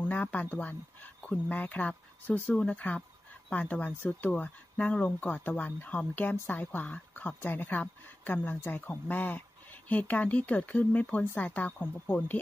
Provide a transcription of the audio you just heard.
หน้าปานตะวัน คุณแม่ครับ สู้ๆนะครับ ปานตะวันทรุดตัว นั่งลงกอดตะวัน หอมแก้มซ้ายขวา ขอบใจนะครับกำลังใจของแม่ เหตุการณ์ที่เกิดขึ้นไม่พ้นสายตาของประพลที่